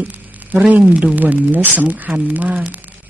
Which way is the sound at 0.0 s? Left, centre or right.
Right.